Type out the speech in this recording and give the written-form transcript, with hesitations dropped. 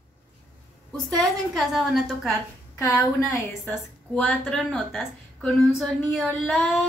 Ustedes en casa van a tocar cada una de estas cuatro notas con un sonido largo.